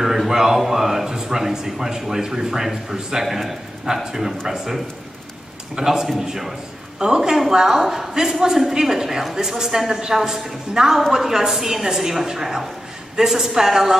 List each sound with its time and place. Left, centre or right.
0.0 s a man's voice: centre